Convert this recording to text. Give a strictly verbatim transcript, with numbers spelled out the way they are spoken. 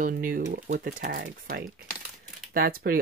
New with the tags. Like, that's pretty.